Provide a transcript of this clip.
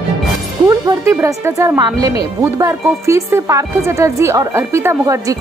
School भर्ती भ्रष्टाचार मामले में बुधवार को फिर से पार्थो चटर्जी और अर्पिता मुखर्जी।